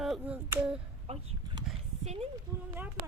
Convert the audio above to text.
Ay, senin bunu ne yapman